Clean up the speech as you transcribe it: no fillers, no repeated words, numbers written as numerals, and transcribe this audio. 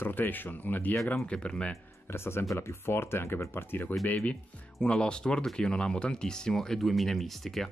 Rotation, una Diagram che per me resta sempre la più forte anche per partire coi baby, una Lost World che io non amo tantissimo e due Mine Mistiche.